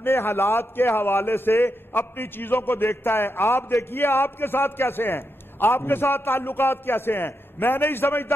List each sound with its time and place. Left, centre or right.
0.0 s a man's voice: left